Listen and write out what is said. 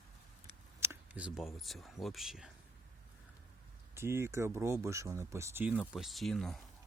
Избавиться вообще. Тільки обробиш, вони постійно, постійно.